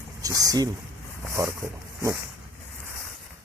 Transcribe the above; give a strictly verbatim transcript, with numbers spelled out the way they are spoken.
Чи сім по Харкову. Ну,